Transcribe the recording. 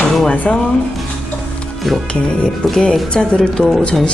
들어와서 이렇게 예쁘게 액자들을 또 전시.